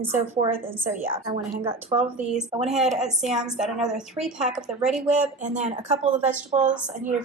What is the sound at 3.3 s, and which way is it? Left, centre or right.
A woman's voice, centre.